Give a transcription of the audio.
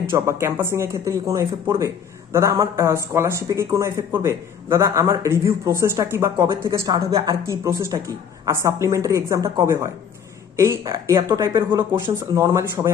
Job বা campusing এর ক্ষেত্রে কি কোনো এফেক্ট পড়বে? দাদা আমার স্কলারশিপে কি কোনো এফেক্ট পড়বে? দাদা আমার রিভিউ প্রসেসটা কি বা কবে থেকে স্টার্ট হবে আর কি প্রসেসটা কি, আর সাপ্লিমেন্টারি এক্সামটা কবে হয়? এই এত টাইপের হলো কোশ্চেন্স নর্মালি সবাই।